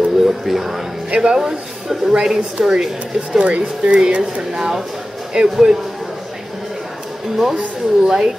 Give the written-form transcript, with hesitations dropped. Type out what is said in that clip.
Will it be on? If I was writing stories 30 years from now, it would most likely.